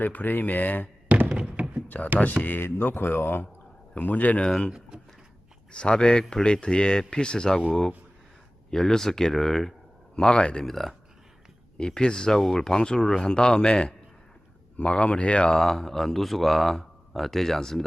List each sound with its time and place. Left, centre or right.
0.0 s speech: left
1.0 s music: right
1.4 s thunk: right
2.4 s speech: left
3.9 s speech: left
5.7 s speech: left
10.2 s speech: centre
10.7 s a man's voice: centre
12.4 s a man's voice: centre
12.6 s speech: centre
15.5 s a man's voice: centre